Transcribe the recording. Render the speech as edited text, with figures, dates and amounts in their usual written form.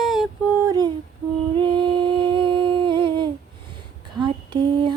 পুরে পুরে। খাঁটি।